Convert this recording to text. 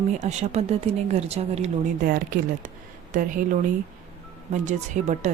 तुम्ही अशा पद्धतीने घरच्या घरी लोणी तयार केलं तर हे लोणी म्हणजेच हे बटर.